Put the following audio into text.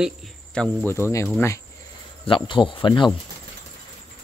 Trong buổi tối ngày hôm nay, giọng thổ phấn hồng.